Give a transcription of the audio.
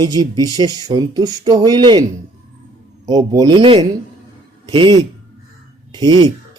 বিশেষ সন্তুষ্ট হইলেন ও বলিলেন, ঠিক ঠিক।